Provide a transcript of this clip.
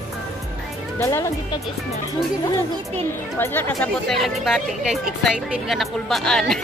Dala lang dito isna. Wala kasabot tayo lagi bati guys, excited nga nakulbaan.